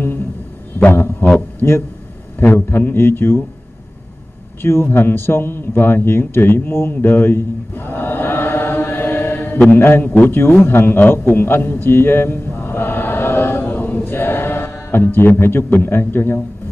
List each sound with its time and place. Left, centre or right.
0.9 s a man's voice: left
4.6 s a man's voice: left